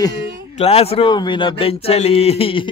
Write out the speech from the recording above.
Class ರೂಮಿನ ಬೆಂಚಲಿ.